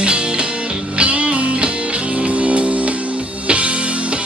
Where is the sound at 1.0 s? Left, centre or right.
Right.